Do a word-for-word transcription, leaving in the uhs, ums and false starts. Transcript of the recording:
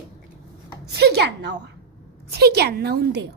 색이 안 나와. 색이 안 나온대요.